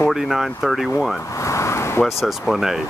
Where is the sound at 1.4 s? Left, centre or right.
Left.